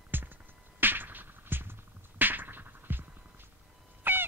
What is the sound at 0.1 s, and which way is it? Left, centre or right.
Music, right.